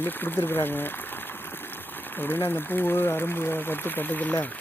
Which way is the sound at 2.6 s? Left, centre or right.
Left.